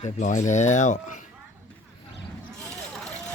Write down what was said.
เรียบร้อยแล้ว